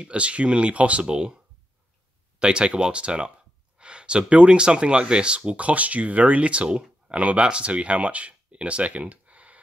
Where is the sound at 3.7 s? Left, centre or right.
Right.